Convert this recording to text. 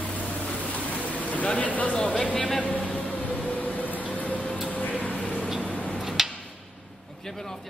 Und dann jetzt das auch wegnehmen. Und kippen auf die